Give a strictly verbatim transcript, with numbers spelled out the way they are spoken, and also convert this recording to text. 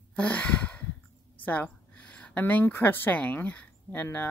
So, I'm in crocheting, and uh,